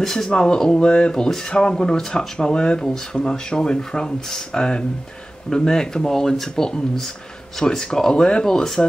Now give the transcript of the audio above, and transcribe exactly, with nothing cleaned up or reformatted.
This is my little label. This is how I'm going to attach my labels for my show in France. Um, I'm going to make them all into buttons. So it's got a label that says